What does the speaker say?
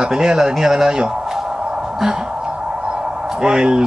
La pelea la tenía ganada yo. El